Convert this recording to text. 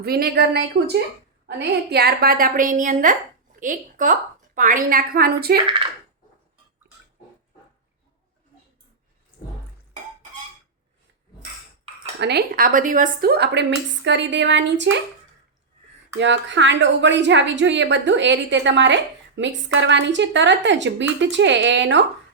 Vinegar નાખ્યું છે અને ત્યારબાદ આપણે એની અંદર 1 કપ પાણી નાખવાનું છે. અને આ બધી વસ્તુ આપણે મિક્સ કરી દેવાની છે. ખાંડ ઓગળી જવી જોઈએ બધું, એ રીતે તમારે મિક્સ કરવાની છે. તરત જ બીટ છે એ એનો